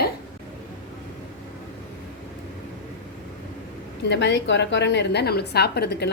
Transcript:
இந்த மாதிரி கொர கொரன்னு இருந்தால் நம்மளுக்கு சாப்பிட்றதுக்கு.